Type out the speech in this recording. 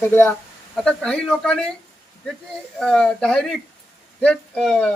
सगळ्या. आता काही लोकांनी त्याची डायरेक्ट थेट.